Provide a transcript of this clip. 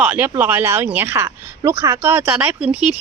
าะเรียบร้อยแล้วอย่างเงี้ยค่ะ ลูกค้าก็จะได้พื้นที่